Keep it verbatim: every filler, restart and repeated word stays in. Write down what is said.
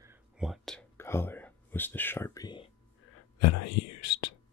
What color was the Sharpie that I used?